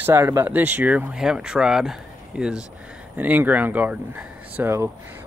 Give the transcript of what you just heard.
Excited about this year, we haven't tried, is an in-ground garden. So